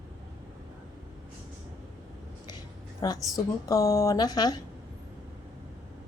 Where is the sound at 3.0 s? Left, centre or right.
Centre.